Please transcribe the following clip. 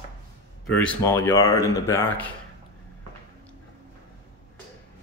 Very small yard in the back.